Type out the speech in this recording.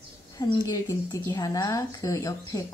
한길긴뜨기 하나, 그 옆에.